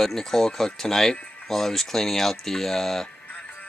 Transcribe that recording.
Nicole cooked tonight while I was cleaning out the